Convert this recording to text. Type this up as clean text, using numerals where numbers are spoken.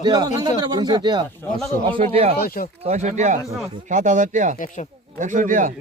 300 টিয়া, 500 টিয়া, 600 টিয়া, 7000 টিয়া, 100 টিয়া।